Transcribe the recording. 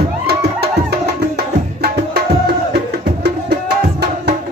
(no speech)